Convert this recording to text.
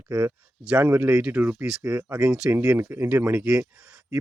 ஜான்வரியில் 82 ருபீஸ்க்கு against Indian மணிக்கு.